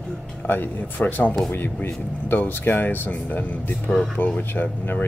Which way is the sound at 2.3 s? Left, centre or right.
Left.